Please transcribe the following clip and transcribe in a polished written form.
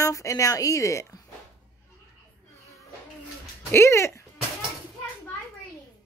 And now eat it. Eat it.